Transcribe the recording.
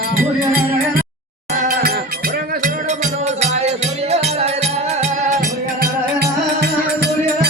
Suryanarayana.